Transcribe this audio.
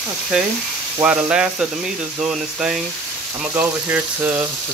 Okay, while the last of the meat is doing this thing, I'm gonna go over here to the